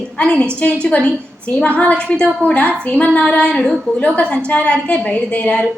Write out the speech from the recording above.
అని నిశ్చయించుకొని శ్రీ మహాలక్ష్మితో కూడా శ్రీమన్నారాయణుడు భూలోక సంచారానికై బయలుదేరారు.